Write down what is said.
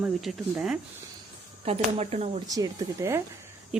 விட்டுட்டு இருந்தேன். கதிரை மட்டும் நான் ஒடிச்சு எடுத்துக்கிட்டு.